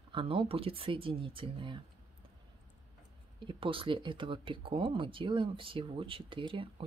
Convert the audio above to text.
Оно будет соединительное. И после этого пико мы делаем всего 4